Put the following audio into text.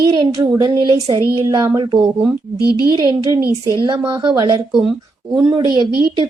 திடீரென்று உடல்நிலை சரியில்லாமல் போகும். திடீரென்று நீ செல்லமாக வளர்க்கும் உன்னுடைய வீட்டு